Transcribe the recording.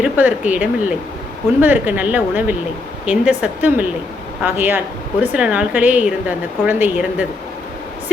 இருப்பதற்கு இடமில்லை, உண்பதற்கு நல்ல உணவில்லை, எந்த சத்தும் இல்லை. ஆகையால் ஒரு சில நாள்களே இருந்த அந்த குழந்தை இறந்தது.